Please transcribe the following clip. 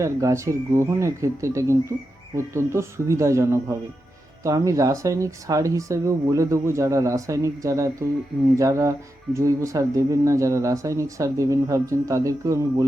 আর গাছের গ্রহণের ক্ষেত্রে এটা কিন্তু অত্যন্ত সুবিধাজনক হবে। তো আমি রাসায়নিক সার হিসাবেও বলে দেবো, যারা রাসায়নিক, যারা জৈব সার দেবেন না, যারা রাসায়নিক সার দেবেন ভাবছেন, তাদেরকেও আমি বলে।